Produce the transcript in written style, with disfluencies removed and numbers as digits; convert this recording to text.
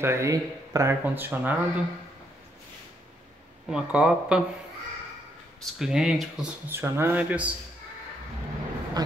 Aí para ar-condicionado, uma copa, os clientes, os funcionários.